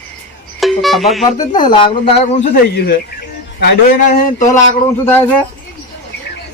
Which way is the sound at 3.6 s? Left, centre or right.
Left.